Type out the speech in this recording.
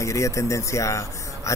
Mayoría de tendencia.